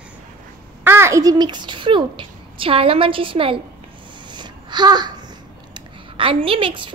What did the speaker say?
ఇది mixed fruit, చాలా మంచి స్మెల్. అన్నీ మిక్స్డ్.